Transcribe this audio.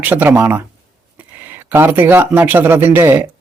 നക്ഷത്രമാണ്. കാർത്തിക നക്ഷത്രത്തിന്റെ